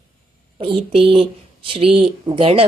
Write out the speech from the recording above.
इति श्री गण।